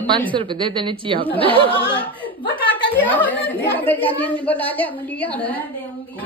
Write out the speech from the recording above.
500 रुपए दे देने चाहिए आपने। बका कर लिया। मेरा बेटा ने बुला लिया, मुझे यार।